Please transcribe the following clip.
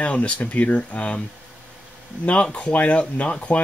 Now in this computer, not quite up, not quite.